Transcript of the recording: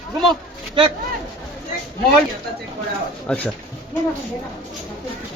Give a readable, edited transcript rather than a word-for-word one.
ঘুমো, check mobile. আচ্ছা।